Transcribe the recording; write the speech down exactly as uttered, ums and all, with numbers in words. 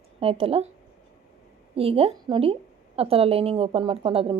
ಆಯ್ತಲ್ಲ? ಈಗ ನೋಡಿ, ಆ ಥರ ಲೈನಿಂಗ್ ಓಪನ್ ಮಾಡ್ಕೊಂಡು ಅದ್ರ.